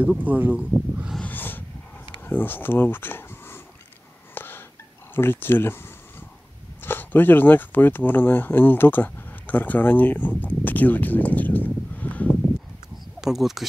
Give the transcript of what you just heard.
Еду положил. Рядом с ловушкой. Улетели. То я теперь знаю, как поют вороны. Они не только каркар, они вот такие звуки издают, интересно. Погодка.